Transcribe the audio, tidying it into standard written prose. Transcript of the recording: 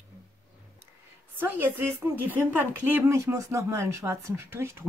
So, ihr Süßen, die Wimpern kleben. Ich muss nochmal einen schwarzen Strich drum.